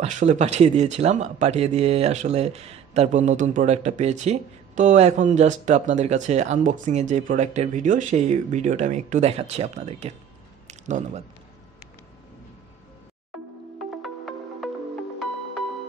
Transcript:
আসলে পাঠিয়ে দিয়েছিলাম, পাঠিয়ে দিয়ে আসলে তারপর নতুন প্রোডাক্টটা পেয়েছি। তো এখন জাস্ট আপনাদের কাছে আনবক্সিংয়ের যে প্রোডাক্টের ভিডিও, সেই ভিডিওটা আমি একটু দেখাচ্ছি আপনাদেরকে। ধন্যবাদ।